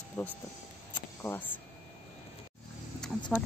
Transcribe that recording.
Просто класс. Вот смотрите.